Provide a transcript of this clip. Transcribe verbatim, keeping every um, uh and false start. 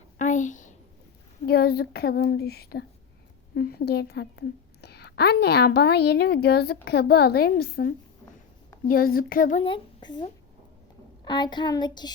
Ay, gözlük kabım düştü. Hı, geri taktım. Anne ya, bana yeni bir gözlük kabı alır mısın? Gözlük kabı ne kızım? Arkandaki.